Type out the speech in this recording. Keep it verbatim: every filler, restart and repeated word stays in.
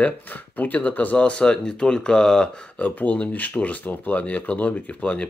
Путин оказался не только полным ничтожеством в плане экономики, в плане